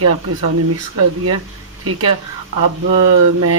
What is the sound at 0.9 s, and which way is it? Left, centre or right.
Speech, right.